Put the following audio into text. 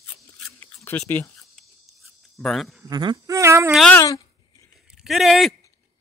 Crispy. Burnt. Mm-hmm. Nom, nom. Kitty!